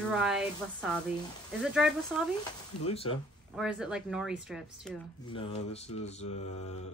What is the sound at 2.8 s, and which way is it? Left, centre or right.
Speech, centre.